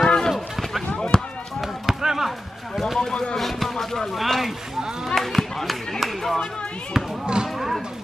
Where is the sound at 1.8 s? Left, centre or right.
Centre.